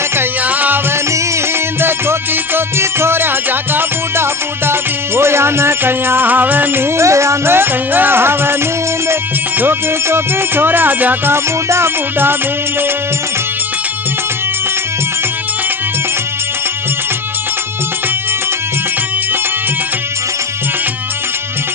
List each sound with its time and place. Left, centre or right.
0.2 s music: right
1.8 s music: right
7.0 s music: right
9.6 s speech: right
11.3 s music: right